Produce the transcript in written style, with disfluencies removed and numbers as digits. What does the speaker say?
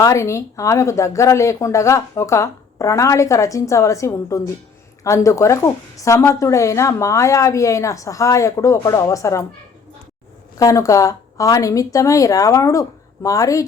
వారిని ఆమెకు దగ్గర లేకుండగా ఒక ప్రణాళిక రచించవలసి ఉంటుంది. అందుకొరకు సమర్థుడైన మాయావి అయిన సహాయకుడు ఒకడు అవసరం. కనుక ఆ నిమిత్తమై రావణుడు మారీచుని.